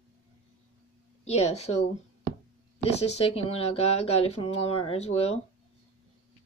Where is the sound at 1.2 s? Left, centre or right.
Left.